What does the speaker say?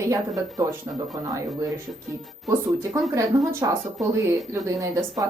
Я тебе точно доконаю, вирішив кіт. По суті, конкретного часу, коли людина йде спати,